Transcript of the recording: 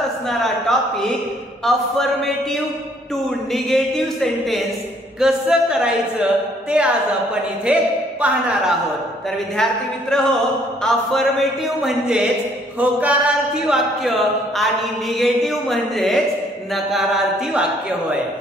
असणारा topic affirmative to negative sentence कसं करायचं ते आज आपण इथे पाहणार आहोत. तर विद्यार्थी मित्र हो, अफर्मेटिव्ह म्हणजेच होकारार्थी वाक्य आणि निगेटिव्ह म्हणजेच नकारार्थी वाक्य होय.